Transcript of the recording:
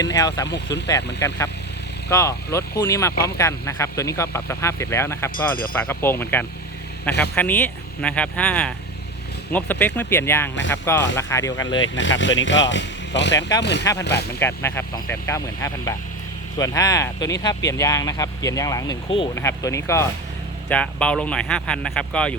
NL 3608เหมือนกันครับ ก็รถคู่นี้มาพร้อมกันนะครับ ตัวนี้ก็ปรับสภาพเสร็จแล้วนะครับ ก็เหลือฝากระโปรงเหมือนกัน นะครับคันนี้นะครับถ้า งบสเปคไม่เปลี่ยนยางนะครับ ก็ราคาเดียวกันเลยนะครับ ตัวนี้ก็ 295,000 บาทเหมือนกันนะครับ 295,000 บาท ส่วนถ้าตัวนี้ถ้าเปลี่ยนยางนะครับ เปลี่ยนยางหลัง 1 คู่นะครับ ตัวนี้ก็ จะเบาลงหน่อย 5,000 นะครับ ก็อยู่